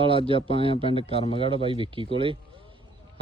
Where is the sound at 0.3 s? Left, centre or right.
Left.